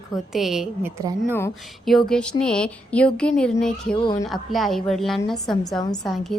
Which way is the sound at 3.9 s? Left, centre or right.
Centre.